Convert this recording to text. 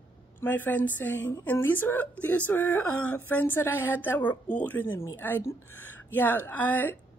My friends sang, and these were friends that I had that were older than me.